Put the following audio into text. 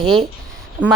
आहे.